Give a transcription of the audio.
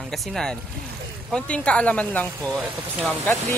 Pangasinan. Konting kaalaman lang po, ito po si Ma'am Kathleen.